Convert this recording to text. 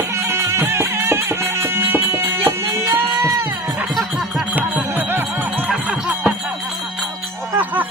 என்னங்க?